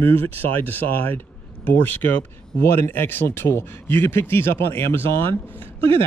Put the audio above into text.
Move it side to side, Borescope. What an excellent tool. You can pick these up on Amazon. Look at that.